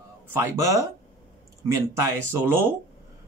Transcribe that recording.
fiber មានតែ solo។